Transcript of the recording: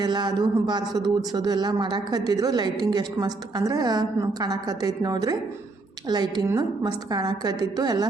ಎಲ್ಲ ಅದು ಬಾರಿಸೋದು ಊದ್ಸೋದು ಎಲ್ಲ ಮಾಡಾಕತ್ತಿದ್ರು. ಲೈಟಿಂಗ್ ಎಷ್ಟು ಮಸ್ತ್ ಅಂದ್ರೆ ಕಾಣಕತ್ತೈತಿ ನೋಡ್ರಿ. ಲೈಟಿಂಗ್ನು ಮಸ್ತ್ ಕಾಣಕತ್ತಿತ್ತು ಎಲ್ಲ.